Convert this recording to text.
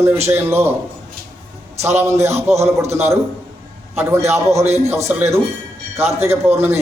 విషయంలో చాలామంది అపోహలు పడుతున్నారు. అటువంటి అపోహలు ఏమీ అవసరం లేదు. కార్తీక పౌర్ణమి.